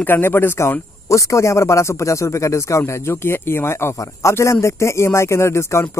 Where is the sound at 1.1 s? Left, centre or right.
Left.